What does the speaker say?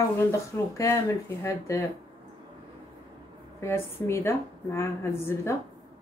نحاولوا ندخلوه كامل في هاد السميده مع هاد الزبدة.